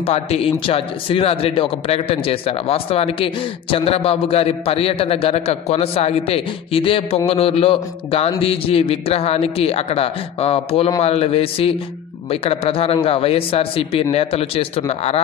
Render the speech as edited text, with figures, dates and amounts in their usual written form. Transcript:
Party incharge Srinath Reddy ఒక ప్రకటన చేశారు. వాస్తవానికి చంద్రబాబు గారి పర్యటన గనక కొనసాగితే ఇదే పుంగనూరులో గాంధీజీ విగ్రహానికి అక్కడ పూలమాలలు వేసి ఇక్కడ ప్రధానంగా వైఎస్ఆర్సీపీ నేతలు చేస్తున్న